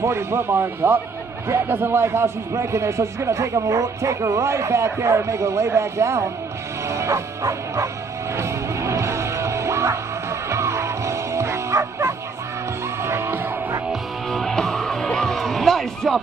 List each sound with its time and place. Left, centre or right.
0.0 s bow-wow: right
1.5 s a man's voice: right
6.9 s bow-wow: right
8.4 s music: right
14.3 s music: centre